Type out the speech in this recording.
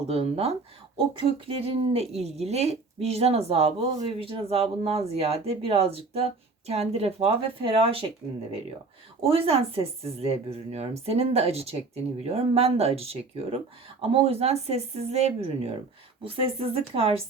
Aldığından o köklerinle ilgili vicdan azabı ve vicdan azabından ziyade birazcık da kendi refah ve ferah şeklinde veriyor. O yüzden sessizliğe bürünüyorum. Senin de acı çektiğini biliyorum. Ben de acı çekiyorum. Ama o yüzden sessizliğe bürünüyorum. Bu sessizlik karşısında